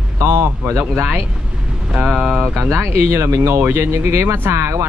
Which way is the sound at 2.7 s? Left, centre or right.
Right.